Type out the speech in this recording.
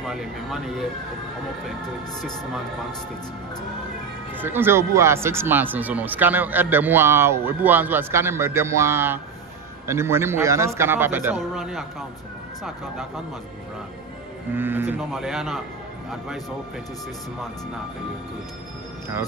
Normally me ma no yɛ ɔmo print 6 month bank statement. Sɛ n sɛ obi wɔ a 6 months nso no, sika no ɛda mu a o, ebi wɔ a nso a sika no mma da mu a, animu animu yɛ ana sika no aba bɛda mu. Sɛ ɔrun account no, sɛ account, the account must be run. Nti normally ɛyɛ na advice ɔwɔ print 6 months na ɛyɛ good.